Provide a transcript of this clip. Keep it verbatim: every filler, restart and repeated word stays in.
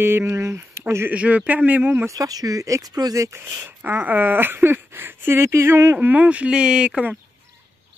Je, je perds mes mots, moi ce soir je suis explosée. Hein, euh, si les pigeons mangent les... Comment?